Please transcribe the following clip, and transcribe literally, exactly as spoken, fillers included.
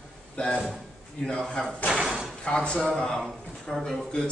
That, you know, have COGSA, um, Cargo of Goods.